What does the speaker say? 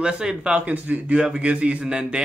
Let's say the Falcons do have a good season, then